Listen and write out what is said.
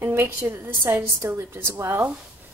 And make sure that this side is still looped as well.